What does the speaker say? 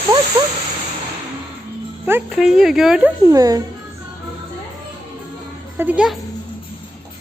Bak bak. Bak kayıyor, gördün mü? Hadi gel.